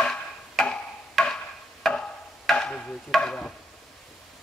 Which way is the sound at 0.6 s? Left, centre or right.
Centre.